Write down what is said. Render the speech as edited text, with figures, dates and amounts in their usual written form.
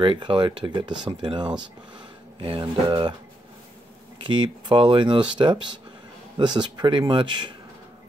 Great color to get to something else. And keep following those steps. This is pretty much